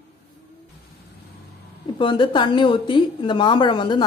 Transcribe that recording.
இப்போ வந்து தண்ணி ஊற்றி இந்த மாம்பழம் வந்து